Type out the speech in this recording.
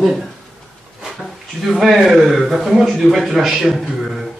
Tu devrais, d'après moi, tu devrais te lâcher un peu.